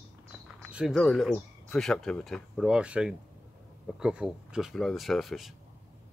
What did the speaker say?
Seen very little fish activity, but I've seen a couple just below the surface.